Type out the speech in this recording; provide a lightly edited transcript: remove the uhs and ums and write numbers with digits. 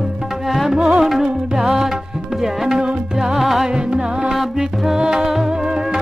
এমন রাত যেন যায় না বৃথা।